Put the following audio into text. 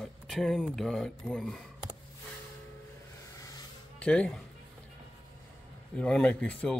10.1. Okay, it automatically fills.